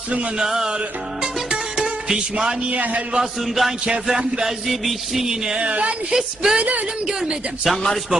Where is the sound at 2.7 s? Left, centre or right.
Right.